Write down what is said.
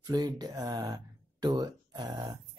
fluid to